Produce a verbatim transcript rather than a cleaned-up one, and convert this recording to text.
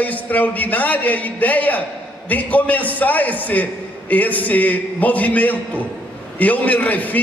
Extraordinária ideia de começar esse, esse movimento. Eu me refiro.